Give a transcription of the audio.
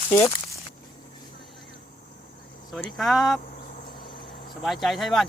10 สวัสดีครับ สบายใจไทยบ้าน